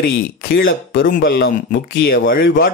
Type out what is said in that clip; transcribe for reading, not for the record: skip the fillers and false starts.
கீழப் பெரும்பள்ளம் முக்கிய வழிபாட்டு.